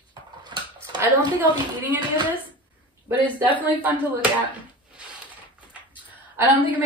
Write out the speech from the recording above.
I don't think I'll be eating any of this, but it's definitely fun to look at. I don't think it